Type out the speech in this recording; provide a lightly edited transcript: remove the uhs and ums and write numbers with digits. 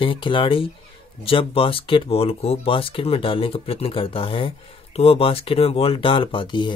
खिलाड़ी जब बास्केटबॉल को बास्केट में डालने का प्रयत्न करता है तो वह बास्केट में बॉल डाल पाती है।